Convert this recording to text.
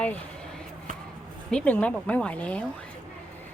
นิดนึงแม่บอกไม่ไหวแล้ว